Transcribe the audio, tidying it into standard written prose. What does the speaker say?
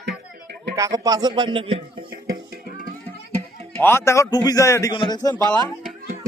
কাকু পাশের পাইম না ফির। দেখো ডুবি যায় এটি কোনা, দেখছেন বালা।